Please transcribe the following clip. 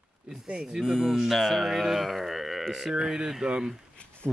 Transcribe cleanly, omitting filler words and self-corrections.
Thing. See the little serrated.